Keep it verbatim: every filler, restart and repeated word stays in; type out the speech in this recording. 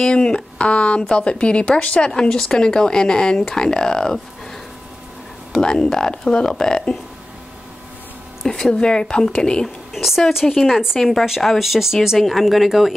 Um, Velvet Beauty brush set, I'm just gonna go in and kind of blend that a little bit. I feel very pumpkin-y. So taking that same brush I was just using, I'm gonna go